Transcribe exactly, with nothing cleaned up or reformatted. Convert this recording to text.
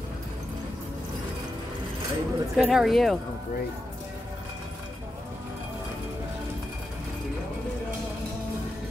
Good, how are you? Oh, great.